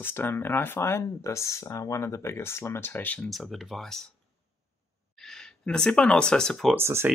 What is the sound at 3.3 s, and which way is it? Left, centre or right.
Speech, centre.